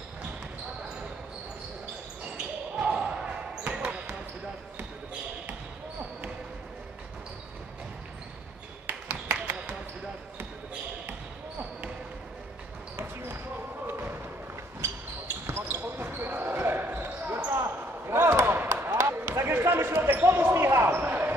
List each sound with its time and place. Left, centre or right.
2.3 s basketball bounce: centre
12.9 s basketball bounce: right
15.4 s basketball bounce: right